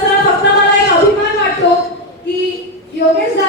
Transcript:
फक्त मला एक अभिमान वाटतो की योगेश.